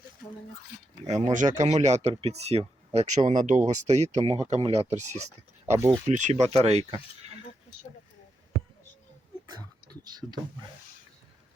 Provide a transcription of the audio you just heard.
А може, акумулятор підсів. А якщо вона довго стоїть, то може акумулятор сісти. Або включи батарейка. Або включи батарейку. Так, тут все добре.